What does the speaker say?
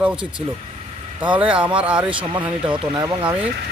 উচিত ছিল, তাহলে আমার আর এই সম্মানহানিটা হতো না। এবং আমি